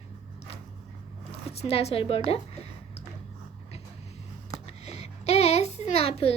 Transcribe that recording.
İçinden söyle bu arada. Siz ne yapıyorsunuz?